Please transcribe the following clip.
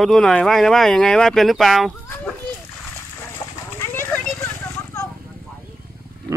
ดูหน่อยว่ายนะว่ายยังไงว่ายเป็นหรือเปล่า อันนี้คือที่ดูดสกปรก